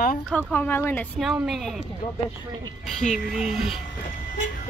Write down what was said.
Cocomelon a snowman. Your best friend. Pee Wee.